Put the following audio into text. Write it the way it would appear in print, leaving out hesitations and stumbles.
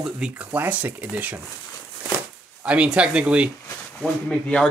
The Classic Edition. I mean, technically, one can make the